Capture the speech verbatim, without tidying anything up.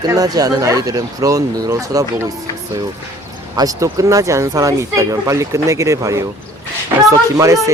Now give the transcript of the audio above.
끝나지 않은 아이들은 부러운 눈으로 쳐다보고 있었어요. 아직도 끝나지 않은 사람이 있다면 빨리 끝내기를 바래요. 벌써 기말에세이.